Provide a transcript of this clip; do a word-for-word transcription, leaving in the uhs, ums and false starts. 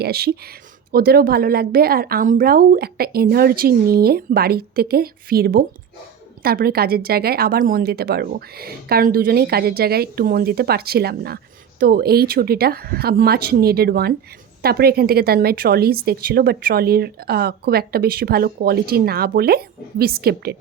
আসি, ওদেরও ভালো লাগবে আর আমরাও একটা এনার্জি নিয়ে বাড়ির থেকে ফিরবো, তারপরে কাজের জায়গায় আবার মন দিতে পারবো, কারণ দুজনেই কাজের জায়গায় একটু মন দিতে পারছিলাম না। তো এই ছুটিটা much needed one. তারপরে এখান থেকে তন্ময় ট্রলিজ দেখছিলো, বাট ট্রলির খুব একটা বেশি ভালো কোয়ালিটি না বলে we skipped it.